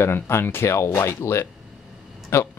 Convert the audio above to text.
Got an uncal light lit. Oh,